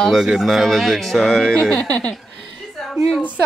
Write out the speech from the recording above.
Look at Nyla's excited.